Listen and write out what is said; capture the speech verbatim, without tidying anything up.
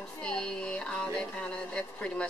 C, all that kind of, that's pretty much.